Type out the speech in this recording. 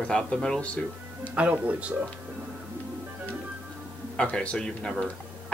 Without the metal suit? I don't believe so. Okay, so you've never...